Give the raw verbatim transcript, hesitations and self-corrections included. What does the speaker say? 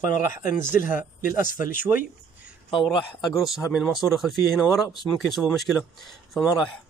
فأنا راح أنزلها للأسفل شوي، أو راح أقرصها من الماسورة الخلفية هنا ورا، بس ممكن يسوي مشكلة فما راح.